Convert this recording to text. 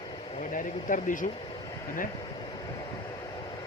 હવે ડાયરેક્ટ ઉતારી દઈશું અને.